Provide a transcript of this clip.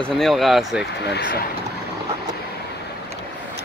Dat is een heel raar zicht, mensen.